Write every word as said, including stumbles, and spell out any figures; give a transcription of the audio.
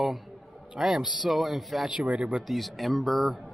I am so infatuated with these Ember.